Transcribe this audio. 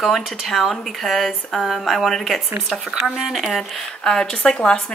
Go into town because I wanted to get some stuff for Carmen, and just like last minute.